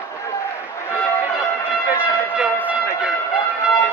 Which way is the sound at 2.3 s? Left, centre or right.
Centre.